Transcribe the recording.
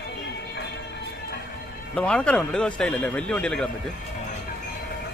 ഇവിടെ വാഴക്കര ഉണ്ട്. ഇത് സ്റ്റൈലല്ലേ, വലിയ വണ്ടിയിലൊക്കെ ഇടാൻ പറ്റും.